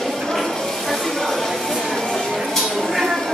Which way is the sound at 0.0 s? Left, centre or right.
Centre.